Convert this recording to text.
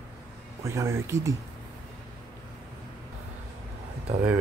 Oiga, Bebé Kitty. Ahí está Bebé.